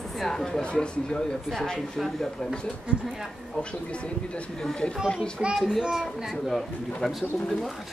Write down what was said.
Ja. Und zwar sehr sicher, ihr habt das ja schon gesehen mit der Bremse. Ja. Auch schon gesehen, wie das mit dem Geldverschluss funktioniert. Oder um die Bremse rumgemacht.